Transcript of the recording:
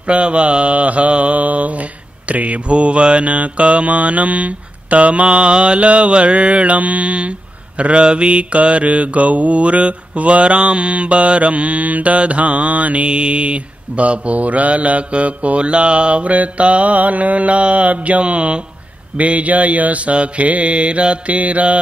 प्रवाह। त्रिभुवनकमनं तमालवर्णं रविकरगौरवराम्बरं दधाने। बपुरलककुलावृताननाब्जं विजयसखे।